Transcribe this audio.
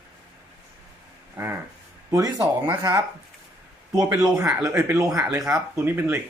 ตัวที่สองนะครับ ตัวเป็นโลหะเลยเอ้ยเป็นโลหะเลยครับ ตัวนี้เป็นเหล็ก